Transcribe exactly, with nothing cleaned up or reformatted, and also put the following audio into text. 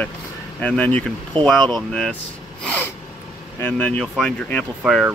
And then you can pull out on this, and then you'll find your amplifier.